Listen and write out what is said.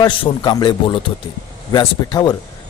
सोनकांबळे बोलत होते. व्यासपीठावर.